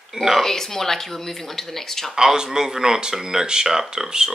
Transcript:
No. Or it's more like you were moving on to the next chapter? I was moving on to the next chapter. So.